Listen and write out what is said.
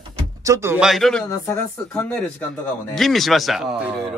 ちょっとまあいろいろ探す、考える時間とかもね。吟味しました。ちょっといろいろ。